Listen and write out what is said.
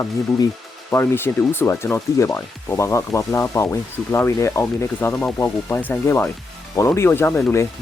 မြင်ဖူးပြီးပါရမီရှင်တူဆိုတာကျွန်တော်သိခဲ့ပါတယ်။ပေါ်ဘာကကမ္ဘာဖလားအပါဝင်ဆုဖလားတွေနဲ့အောင်မြင်တဲ့ကစားသမားဘဝကိုပိုင်ဆိုင်ခဲ့ပါတယ်။ဘောလုံးဒီရောရမယ်လို့လည်း